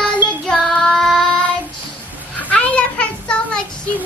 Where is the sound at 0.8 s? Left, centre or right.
Centre.